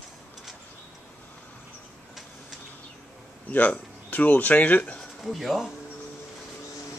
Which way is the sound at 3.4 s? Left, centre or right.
Left.